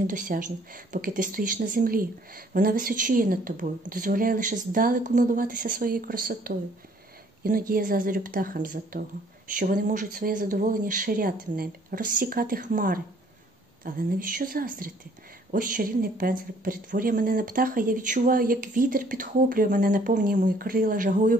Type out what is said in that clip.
Недосяжна, поки ти стоїш на землі. Вона височіє над тобою, дозволяє лише здалеку милуватися своєю красотою. Іноді я заздрю птахам за того, що вони можуть своє задоволення ширяти в небі, розсікати хмари. Але навіщо заздрити? Ось чарівний пензлик перетворює мене на птаха, я відчуваю, як вітер підхоплює мене, наповнює мої крила жагою.